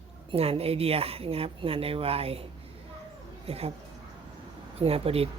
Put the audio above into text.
งานไอเดียนะครับ งาน DIY นะครับ งานประดิษฐ์